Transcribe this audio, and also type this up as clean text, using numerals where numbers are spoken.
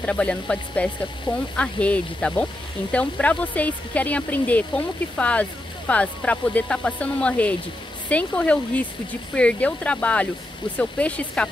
Trabalhando com a despesca com a rede, tá bom? Então, para vocês que querem aprender como que faz para poder estar passando uma rede sem correr o risco de perder o trabalho, o seu peixe escapar.